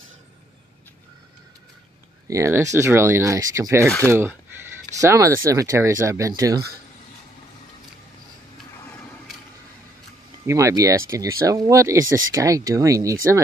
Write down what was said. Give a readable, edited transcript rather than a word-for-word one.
Yeah, this is really nice compared to some of the cemeteries I've been to. You might be asking yourself, what is this guy doing? He's in a